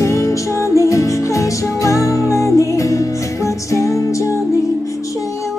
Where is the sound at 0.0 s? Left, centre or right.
Left.